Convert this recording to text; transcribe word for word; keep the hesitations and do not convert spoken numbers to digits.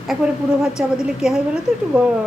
একবারে পুরো ভাত চাপা দিলে কী হয় বলো তো, একটু।